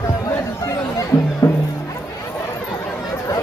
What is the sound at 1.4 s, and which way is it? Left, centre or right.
Music, left.